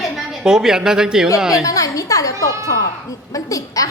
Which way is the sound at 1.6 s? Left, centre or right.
Left.